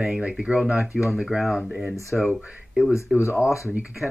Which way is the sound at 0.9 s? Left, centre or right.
Centre.